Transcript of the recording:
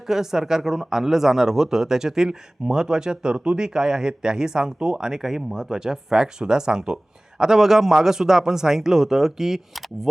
सरकारकडून आणलं जाणार होतं त्याच्यातील महत्त्वाच्या तरतुदी काय आहेत त्याही सांगतो आणि काही महत्त्वाच्या फॅक्टसुद्धा सांगतो. आता बघा, मागंसुद्धा आपण सांगितलं होतं की